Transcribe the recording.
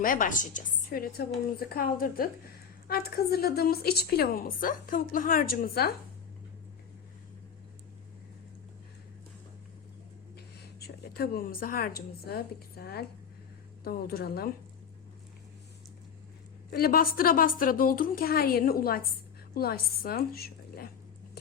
Başlayacağız. Şöyle tavuğumuzu kaldırdık. Artık hazırladığımız iç pilavımızı tavuklu harcımıza şöyle tavuğumuzu harcımızı bir güzel dolduralım. Böyle bastıra bastıra doldurun ki her yerine ulaşsın. Şöyle.